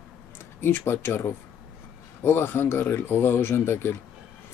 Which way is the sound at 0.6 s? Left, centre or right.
Left.